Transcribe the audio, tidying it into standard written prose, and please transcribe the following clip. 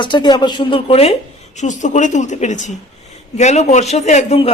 গাছটাকে আবার সুন্দর করে সুস্থ করে তুলতে পেরেছি। গেল বর্ষাতে একদম।